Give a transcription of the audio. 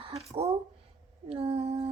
하고.